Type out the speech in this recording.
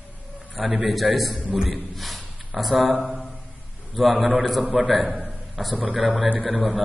आणि 42 मुली. असा जो अंगणवाडीचा पट आहे अशा प्रकारे आपण या ठिकाणी भरणार.